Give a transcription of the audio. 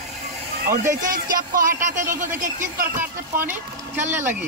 और जैसे इस कैप को हटाते हैं दोस्तों देखिए किस प्रकार से पानी चलने लगी।